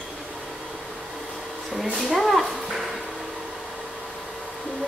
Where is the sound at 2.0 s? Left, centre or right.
Centre.